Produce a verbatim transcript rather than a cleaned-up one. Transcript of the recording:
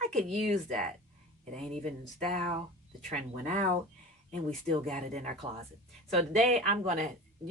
I could use that. It ain't even in style. The trend went out and we still got it in our closet. So today I'm gonna